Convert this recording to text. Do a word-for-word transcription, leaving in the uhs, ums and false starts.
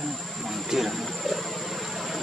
មកទៀត។